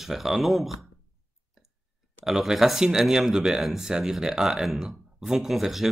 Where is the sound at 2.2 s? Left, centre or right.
Centre.